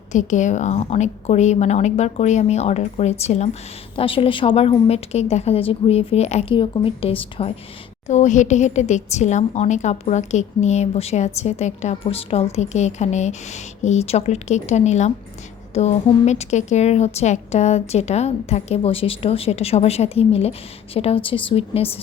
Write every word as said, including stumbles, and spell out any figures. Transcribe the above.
থেকে অনেক করেই, মানে অনেকবার করেই আমি অর্ডার করেছিলাম। তো আসলে সবার হোমমেড কেক দেখা যায় যে ঘুরিয়ে ফিরে একই রকমের টেস্ট হয়। তো হেঁটে হেঁটে দেখছিলাম অনেক আপুরা কেক নিয়ে বসে আছে। তো একটা আপুর স্টল থেকে এখানে এই চকলেট কেকটা নিলাম। তো হোমমেড কেকের হচ্ছে একটা যেটা থাকে বৈশিষ্ট্য, সেটা সবার সাথেই মিলে, সেটা হচ্ছে সুইটনেস।